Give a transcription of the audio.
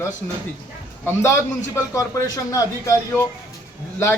રસ નથી. અમદાવાદ મ્યુનિસિપલ કોર્પોરેશનના અધિકારીઓ.